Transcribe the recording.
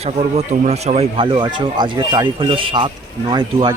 আশা করব তোমরা সবাই ভালো আছো। আজকের তারিখ হলো 7/9/2000।